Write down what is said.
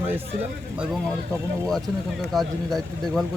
আমরা এসেছিলাম এবং আমাদের তপনবাবু আছেন এখানকার কাজ যিনি দায়িত্ব দেখভাল।